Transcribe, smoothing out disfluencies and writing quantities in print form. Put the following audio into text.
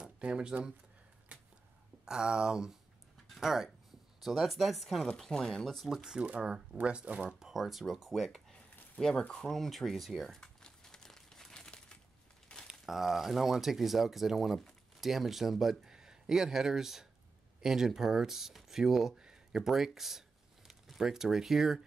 Damage them. All right, so that's kind of the plan. Let's look through our rest of our parts real quick. We have our chrome trees here. I don't want to take these out because I don't want to damage them, but you got headers, engine parts, fuel, your brakes. Brakes are right here.